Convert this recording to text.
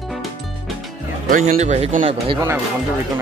ঐ সিহঁতি সেইকণ আহিব, সেইকণ আহিব, ভণ্টি সেইকণ।